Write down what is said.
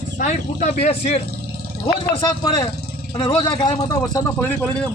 60 ફૂટના બે શેડ, રોજ વરસાદ પડે અને રોજ આ ગાય માતા વરસાદમાં પલળી પલળીને.